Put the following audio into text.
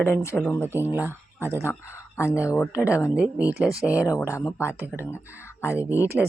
சொல்லுவோம் பார்த்தீங்களா, அதுதான். அந்த ஒட்டடை வந்து வீட்டில் சேர விடாமல் பார்த்துக்கிடுங்க. அது வீட்டில்.